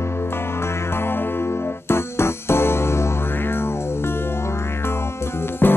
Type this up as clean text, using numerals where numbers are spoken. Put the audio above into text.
(no speech)